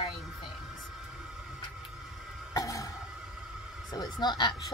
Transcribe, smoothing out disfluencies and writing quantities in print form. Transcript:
Things. So it's not actually.